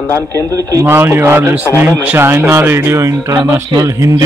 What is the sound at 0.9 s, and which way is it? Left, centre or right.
Speech, right.